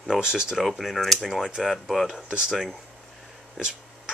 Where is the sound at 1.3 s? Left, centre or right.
Centre.